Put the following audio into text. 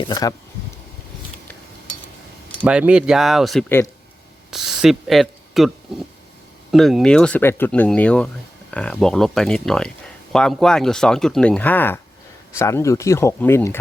นะครับ ใบมีดยาว 11 11.1 นิ้ว 11.1 นิ้ว บวกลบไปนิดหน่อย ความกว้างอยู่ 2.15 สันอยู่ที่ 6 มิล